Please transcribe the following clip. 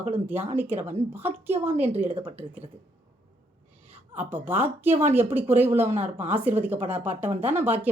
பகலும் தியானிக்கிறவன் பாக்கியவான் என்று எழுதப்பட்டிருக்கிறது. அப்ப பாக்கியவான் எப்படி குறைவுள்ளவனா இருப்பான்? ஆசீர்வதிக்கப்படப்பட்டவன் தானே.